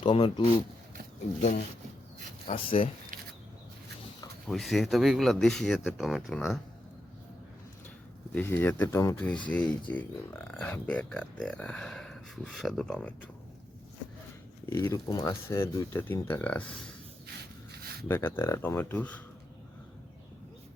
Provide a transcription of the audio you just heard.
Tomato একদম আছে, হয়েছে। তবে এগুলা দেশি জাতের টমেটো না, দেশি জাতের টমেটো হয়েছে এই যে এগুলা বেকা তেরা সুস্বাদু টমেটো। এইরকম আছে দুইটা তিনটা গাছ বেকা তেরা টমেটোর।